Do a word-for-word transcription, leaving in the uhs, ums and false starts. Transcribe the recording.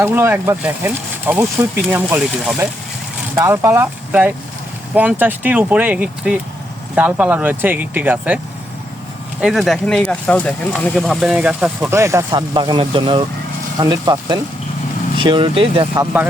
এগুলো একবার দেখেন, অবশ্যই প্রিমিয়াম কোয়ালিটির হবে। ডালপালা প্রায় পঞ্চাশটির উপরে এক একটি ডালপালা রয়েছে এক একটি গাছে। এই যে দেখেন, এই গাছটাও দেখেন, অনেকে ভাববেন এই গাছটা ছোট, এটা ছাদ বাগানের জন্য hundred percent surety যে ছাদ বাগান।